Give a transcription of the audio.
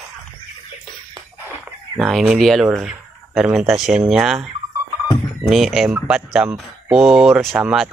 Nah, ini dia lur fermentasinya. Ini E4 campur sama.